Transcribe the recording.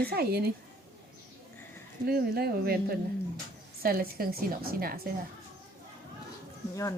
ใส่อันนี้ ลืมไปเลยว่าแว่นเพิ่นน่ะ ใส่แล้วเครื่องสีนอกสีหน้าใส่ค่ะ ย้อน